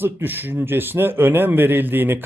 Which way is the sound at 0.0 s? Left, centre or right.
Right.